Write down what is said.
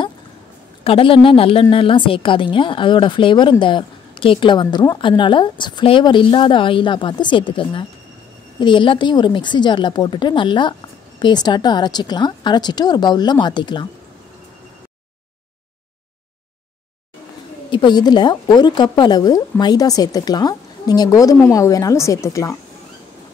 கடலெண்ணெய் நல்லெண்ணெய்லாம் சேர்க்காதீங்க, அதோடய ஃப்ளேவர் இந்த கேக்கில் வந்துடும். அதனால் ஃப்ளேவர் இல்லாத ஆயிலாக பார்த்து சேர்த்துக்கோங்க. இது எல்லாத்தையும் ஒரு மிக்ஸி ஜாரில் போட்டுட்டு நல்லா பேஸ்டாட்டம் அரைச்சிக்கலாம். அரைச்சிட்டு ஒரு பவுலில் மாற்றிக்கலாம். இப்போ இதில் ஒரு கப் அளவு மைதா சேர்த்துக்கலாம். நீங்கள் கோதுமை மாவு வேணாலும் சேர்த்துக்கலாம்.